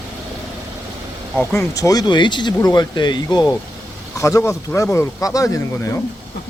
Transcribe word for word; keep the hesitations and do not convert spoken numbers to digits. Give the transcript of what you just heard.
아, 그럼 저희도 에이치지 보러 갈 때 이거 가져가서 드라이버로 까봐야 되는 거네요?